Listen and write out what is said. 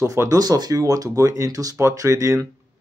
So for those of you who want to go into spot trading,